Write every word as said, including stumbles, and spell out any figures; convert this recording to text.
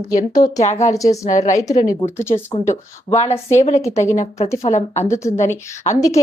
ఎంతో త్యాగాలు చేసిన రైతులని గుర్తు చేసుకుంటూ వాళ్ళ సేవలకి తగిన ప్రతిఫలం అందుతుందని, అందుకే.